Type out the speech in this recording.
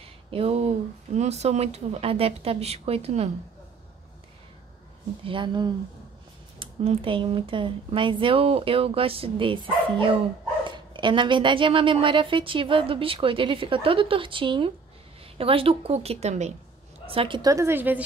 Eu não sou muito adepta a biscoito, não. Já não tenho muita... Mas eu gosto desse, assim, eu... Na verdade, é uma memória afetiva do biscoito. Ele fica todo tortinho. Eu gosto do cookie também. Só que todas as vezes